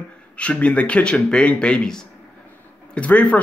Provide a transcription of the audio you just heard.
should be in the kitchen bearing babies. It's very frustrating.